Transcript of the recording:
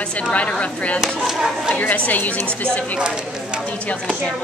I said write a rough draft of your essay using specific details and examples.